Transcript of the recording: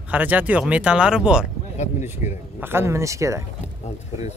Xarajati yo'q, metanlari bor. Faqat minish kerak. Faqat minish kerak. Antifriz.